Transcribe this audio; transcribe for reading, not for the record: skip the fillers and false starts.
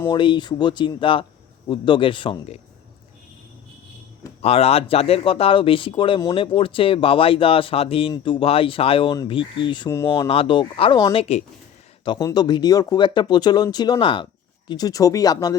মোর এই শুভ চিন্তা উদ্যোগের সঙ্গে। আর আজ যাদের কথা আরও বেশি করে মনে পড়ছে, বাবাইদা, স্বাধীন, টুভাই, সায়ন, ভিকি, সুমন, আদক, আরও অনেকে। তখন তো ভিডিওর খুব একটা প্রচলন ছিল না, কিছু ছবি আপনাদের।